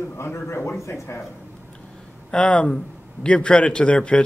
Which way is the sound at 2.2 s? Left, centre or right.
Left.